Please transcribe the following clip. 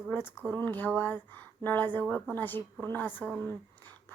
सगळंच करून घ्यावा. नळाजवळ पण अशी पूर्ण असं.